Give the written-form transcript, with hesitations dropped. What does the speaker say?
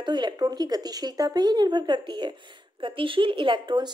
तो इलेक्ट्रॉन की गतिशीलता पे ही निर्भर करती है। गतिशील इलेक्ट्रॉन्स।